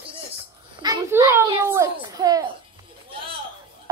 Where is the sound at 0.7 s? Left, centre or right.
Centre.